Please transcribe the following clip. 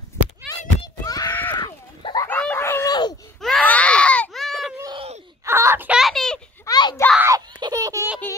Mommy! Mommy! Oh, Kenny! I died!